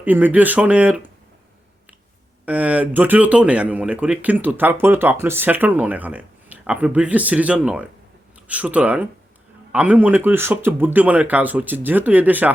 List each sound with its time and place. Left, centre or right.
0.0 s speech: centre
2.5 s speech: centre